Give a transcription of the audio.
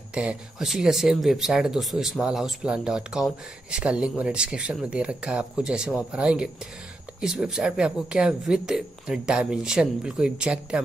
हैं। और इसी का सेम वेबसाइट है दोस्तों smallhouseplan.com, इसका लिंक मैंने डिस्क्रिप्शन में दे रखा है। आपको जैसे वहाँ पर आएंगे तो इस वेबसाइट पे आपको क्या है विथ डायमेंशन, बिल्कुल एग्जैक्ट।